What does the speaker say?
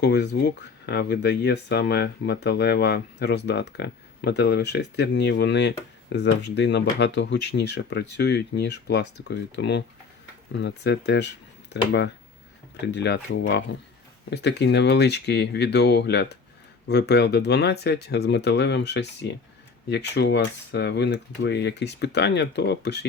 Звук видає саме металева роздатка. Металеві шестерні, вони завжди набагато гучніше працюють, ніж пластикові, тому на це теж треба приділяти увагу. Ось такий невеличкий відеоогляд ВПЛ D12 з металевим шасі. Якщо у вас виникли якісь питання, то пишіть.